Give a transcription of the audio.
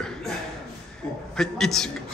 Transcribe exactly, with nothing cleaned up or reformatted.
はい、いち。